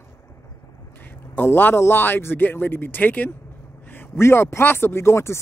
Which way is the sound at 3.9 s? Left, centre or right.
Left.